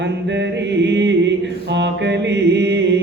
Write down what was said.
అందరి ఆకలి.